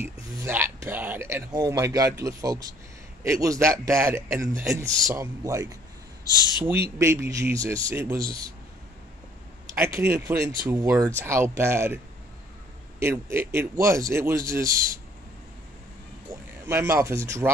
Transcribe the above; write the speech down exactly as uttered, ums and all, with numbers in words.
That bad. And oh my God, folks, it was that bad and then some. Like, sweet baby Jesus. It was, I can't even put into words how bad it, it, it was. It was just, my mouth is dry.